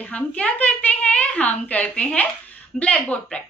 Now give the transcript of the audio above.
हम क्या करते हैं? हम करते हैं black board practice.